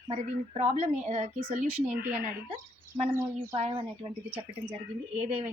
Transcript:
మరి దీని ప్రాబ్లమ్కి సొల్యూషన్ ఏంటి అని అడిగితే మనము ఈ ఉపాయం అనేటువంటిది చెప్పడం జరిగింది. ఏదేమైనా.